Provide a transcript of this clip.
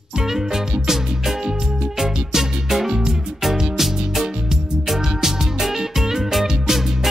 (no speech)